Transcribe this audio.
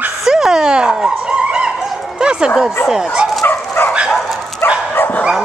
Sit. That's a good sit.